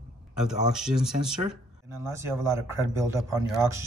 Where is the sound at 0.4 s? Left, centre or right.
Centre.